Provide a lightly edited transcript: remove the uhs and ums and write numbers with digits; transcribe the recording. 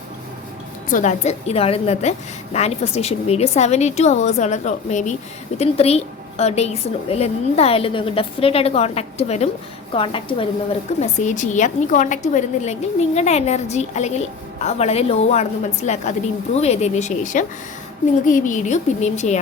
So that's, ഇതാണ് ഇന്നത്തെ manifestation video. 72 അവേഴ്സാണ്. May be within 3 ഡേയ്സിനുള്ളിൽ എന്തായാലും നിങ്ങൾക്ക് ഡെഫിനറ്റായിട്ട് കോൺടാക്റ്റ് വരും. കോൺടാക്റ്റ് വരുന്നവർക്ക് മെസ്സേജ് ചെയ്യാം. ഇനി കോൺടാക്റ്റ് വരുന്നില്ലെങ്കിൽ നിങ്ങളുടെ എനർജി അല്ലെങ്കിൽ വളരെ ലോ ആണെന്ന് മനസ്സിലാക്കുക. അതിനെ ഇമ്പ്രൂവ് ചെയ്തതിന് ശേഷം നിങ്ങൾക്ക് ഈ വീഡിയോ പിന്നെയും ചെയ്യാം.